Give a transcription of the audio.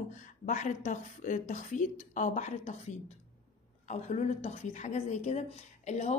بحر التخفيض، بحر التخفيض أو حلول التخفيض، حاجة زي كده، اللي هو.